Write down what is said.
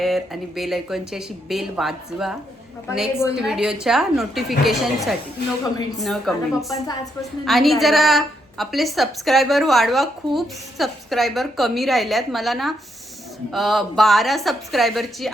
आणि बेल आयकॉनची अशी बेल वाजवा नेक्स्ट व्हिडिओच्या नोटिफिकेशनसाठी. No comments. No comments. पप्पांचा आजपासून आणि जरा आपले सबस्क्रायबर वाढवा, खूप सबस्क्रायबर कमी राहिल्यात. मला ना 12 सबस्क्रायबरची.